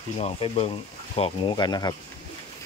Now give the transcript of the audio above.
พี่น้องไปเบิ่งคอกหมูกันนะครับ